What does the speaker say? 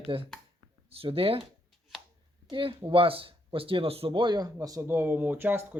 Сюди. І у вас постійно з собою на садовому участку.